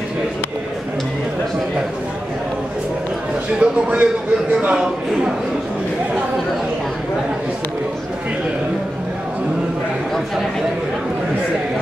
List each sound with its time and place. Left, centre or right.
3.5 s speech: right